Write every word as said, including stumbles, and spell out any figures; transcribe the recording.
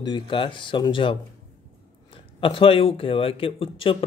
વિકાસ સમજાવો, અથવા એવું કહેવાય કે ઉચ્ચ.